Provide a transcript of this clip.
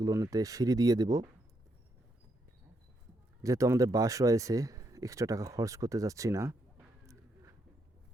এগুলোতে সিঁড়ি দিয়ে দেব। যেহেতু আমাদের বাঁশ রয়েছে, এক্সট্রা টাকা খরচ করতে যাচ্ছি না।